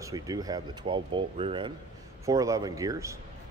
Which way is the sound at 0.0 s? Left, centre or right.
Centre.